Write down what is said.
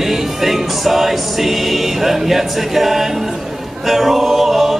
Methinks I see them yet again. They're all on.